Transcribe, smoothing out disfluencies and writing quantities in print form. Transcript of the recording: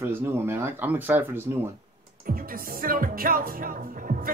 For this new one, man. I'm excited for this new one. You can sit on the couch.